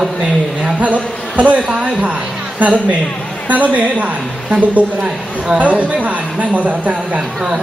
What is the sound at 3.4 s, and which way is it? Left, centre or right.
Speech, right.